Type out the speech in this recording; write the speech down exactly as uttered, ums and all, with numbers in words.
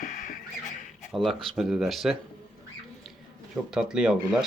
Allah kısmet ederse. Çok tatlı yavrular.